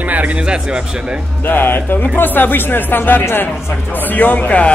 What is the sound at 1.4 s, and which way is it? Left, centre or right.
Speech, left.